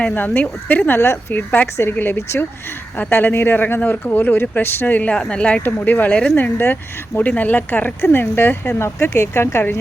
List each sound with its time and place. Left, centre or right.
0.0 s speech: left
5.6 s speech: left
6.3 s speech: left